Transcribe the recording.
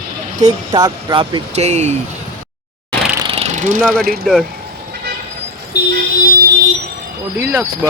ઠીક ઠાક ટ્રાફિક છે. જુનાગઢ ઈડર ડિલક્સ.